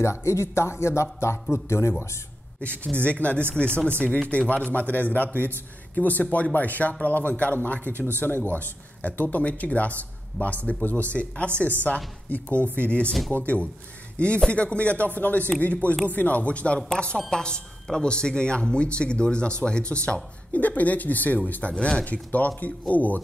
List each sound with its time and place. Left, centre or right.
0.0 s speech: left
2.8 s a man's voice: left
22.0 s speech: left